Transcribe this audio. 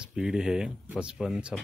Speed है 55।